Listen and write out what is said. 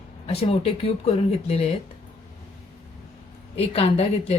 असे मोठे क्यूब करून घेतलेले आहेत. एक कांदा घेतलेला.